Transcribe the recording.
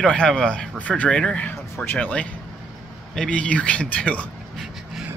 You don't have a refrigerator, unfortunately. Maybe you can do.